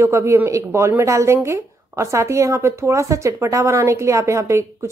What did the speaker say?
को भी हम एक बाउल में डाल देंगे। और साथ ही यहाँ पे थोड़ा सा चटपटा बनाने के लिए आप यहाँ पे कुछ